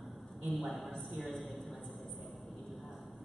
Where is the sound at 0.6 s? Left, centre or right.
Centre.